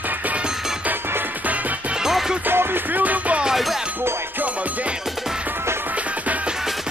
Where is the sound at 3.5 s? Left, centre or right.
Centre.